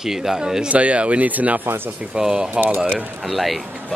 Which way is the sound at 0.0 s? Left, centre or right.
Centre.